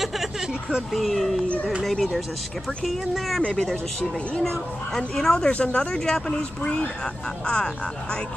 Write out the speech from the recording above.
She could be there. Maybe there's a Schipperke in there. Maybe there's a Shiba Inu. And you know, there's another Japanese breed. I